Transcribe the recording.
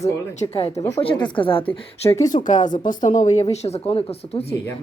Чекайте, ви хочете сказати, що якісь укази, постанови є вище закону, Конституції? Ні, я.